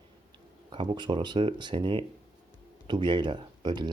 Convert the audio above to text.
Kabuk sonrası seni Dubya ile ödüllendirecek.